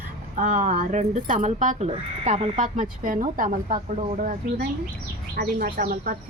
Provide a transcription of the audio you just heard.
2 తమలపాకులు, తమలపాకు మర్చిపోయాను, తమలపాకులు కూడా చూడండి, అది మా తమలపాకు.